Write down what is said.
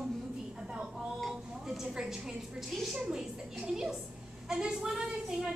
Movie about all the different transportation ways that you can use. And there's one other thing I